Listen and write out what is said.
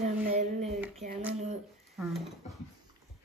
Med alle kernerne ud.